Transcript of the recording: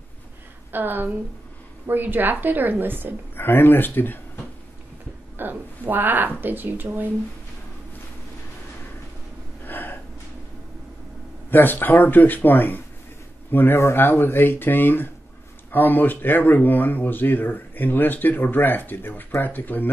Were you drafted or enlisted? I enlisted. Why did you join? That's hard to explain. Whenever I was 18, almost everyone was either enlisted or drafted. There was practically